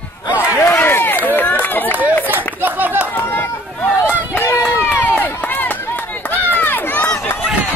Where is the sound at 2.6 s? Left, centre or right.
Right.